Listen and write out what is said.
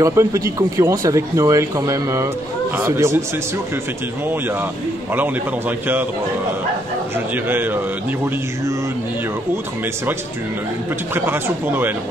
Il n'y aurait pas une petite concurrence avec Noël quand même qui se déroule? C'est sûr qu'effectivement, il y a. Alors là, on n'est pas dans un cadre, je dirais, ni religieux ni autre, mais c'est vrai que c'est une petite préparation pour Noël.